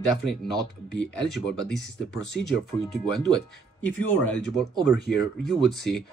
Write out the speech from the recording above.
Definitely not be eligible, but this is the procedure for you to go and do it. If you are eligible, over here, you would see